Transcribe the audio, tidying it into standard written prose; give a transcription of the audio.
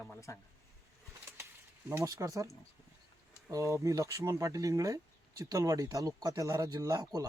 आम्हाला सांगा. नमस्कार सर. मी लक्ष्मण पाटील इंगळे, चितलवाडी, तालुका तेल्हारा, जिल्हा अकोला.